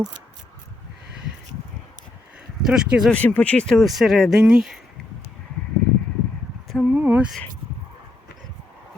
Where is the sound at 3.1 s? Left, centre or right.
Centre.